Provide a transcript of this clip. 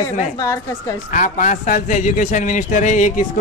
बस बारकस का। आप 5 साल से एजुकेशन मिनिस्टर है, एक स्कूल।